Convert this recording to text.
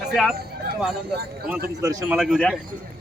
कसे आहात? तुम्हाला तुमचं दर्शन मला घेऊ द्या.